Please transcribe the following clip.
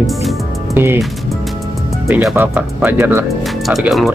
Nih, tapi nggak apa-apa, wajar lah, harga murah.